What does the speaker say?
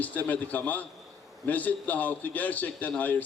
İstemedik ama Mezitli halkı gerçekten hayır.